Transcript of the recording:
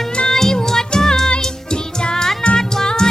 ในหัวใจ ที่จะนัดไว้